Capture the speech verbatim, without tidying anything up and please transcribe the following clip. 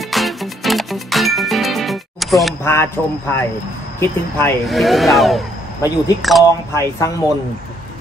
กรมพาชมไผ่คิดถึงไผ่คิดถึงเรามาอยู่ที่กองไผ่สังมน